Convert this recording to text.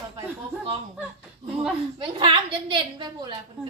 ไปโป๊บกล้อง แมงคามจนเด่นไปพูดแล้วเพิ่น